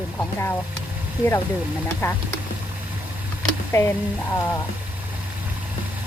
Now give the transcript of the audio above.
มของเราที่เราดื่มมันนะคะ เป็น